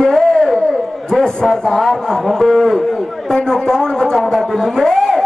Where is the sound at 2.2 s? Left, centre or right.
Centre.